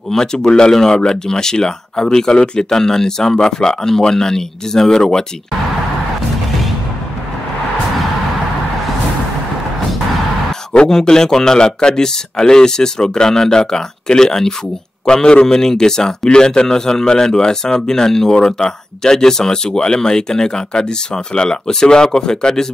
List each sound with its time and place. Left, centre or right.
0.1 s a man's voice: centre
2.7 s a man's voice: centre
10.9 s a man's voice: centre